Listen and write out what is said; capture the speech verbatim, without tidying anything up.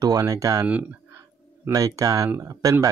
ตัวในการ ในการเป็นแบ